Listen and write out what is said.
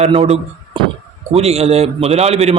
കൂലി, മുതലാളി.